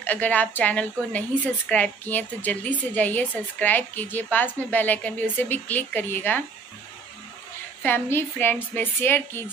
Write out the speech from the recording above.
अगर आप चैनल को नहीं सब्सक्राइब किए तो जल्दी से जाइए सब्सक्राइब कीजिए, पास में बेल आइकन भी उसे भी क्लिक करिएगा। फैमिली फ्रेंड्स में शेयर कीजिए।